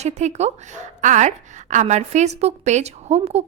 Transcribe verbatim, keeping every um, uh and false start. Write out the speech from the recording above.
থেকো। আর আমার Facebook page home cook.